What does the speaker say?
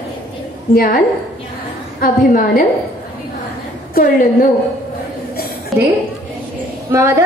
ഞാൻ അഭിമാനം കൊള്ളുന്നു. മാതാ.